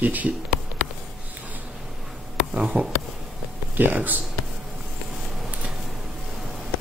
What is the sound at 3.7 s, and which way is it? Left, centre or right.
Speech, right.